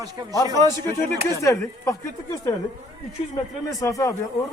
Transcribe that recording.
Arkadaşı götürdük gösterdik. Bak götürdük gösterdik. 200 metre mesafe abi. Orada.